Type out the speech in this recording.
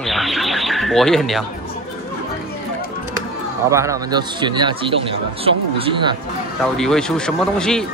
鸟，火焰鸟。好吧，那我们就选一下机动鸟吧，双五星啊，到底会出什么东西？